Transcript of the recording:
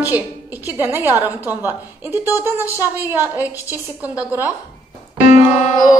2. 2 dənə yarım ton var. İndi dodan aşağı kiçik sekunda quraq. Do.